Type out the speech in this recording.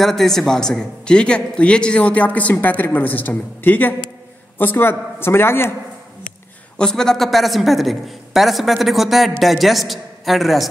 ज़्यादा तेज़ी से भाग सके, ठीक है। तो ये चीज़ें होती हैं आपके sympathetic nervous system में, ठीक है। उसके बाद समझ आ गया। उसके बाद आपका पैरासिम्पैथेटिक, पैरासिम्पैथेटिक होता है digest and rest.